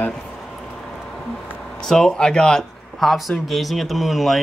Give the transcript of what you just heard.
So I got Hopsin gazing at the moonlight.